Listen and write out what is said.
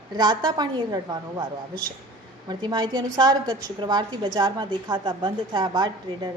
રાતા પાણીએ રડવાનો વારો આવ્યો છે. મળતી માહિતી અનુસાર ગત શુક્રવારથી બજારમાં દેખાતા બંધ થયા બાદ ટ્રેડર.